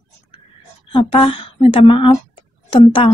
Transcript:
Apa? Minta maaf tentang.